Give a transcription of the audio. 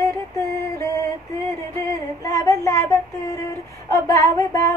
Laban, laban, o bawi, bawi.